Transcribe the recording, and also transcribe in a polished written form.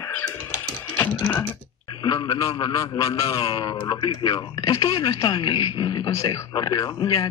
No has mandado el oficio. Es que yo no estaba en el consejo. ¿No? Ya.